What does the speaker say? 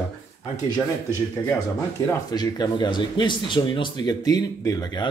Anche Jeanette cerca casa, ma anche Raff cercano casa e questi sono i nostri gattini della casa.